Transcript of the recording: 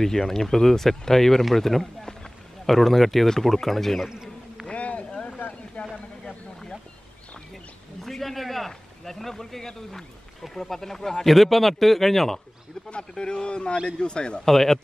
ഇരിക്കുകയാണ്. ഇനിയിപ്പോൾ ഇത് സെറ്റായി വരുമ്പോഴത്തേനും അവരോടൊന്ന് കട്ട് ചെയ്തിട്ട് കൊടുക്കുകയാണ് ചെയ്യുന്നത്. ഇതിപ്പോൾ നട്ട് കഴിഞ്ഞാണോ? ഇതിപ്പോ നട്ടിട്ടൊരു 4-5 ദിവസമായതാ. അതെ.